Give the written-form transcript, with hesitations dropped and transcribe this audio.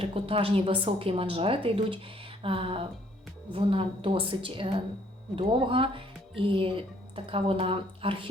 Трикотажні високі манжети йдуть, вона досить довга і така вона.